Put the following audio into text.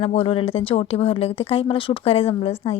बोलवलेलं, त्यांची ओटी भरले, ते काही मला शूट करायला जमलंच नाही.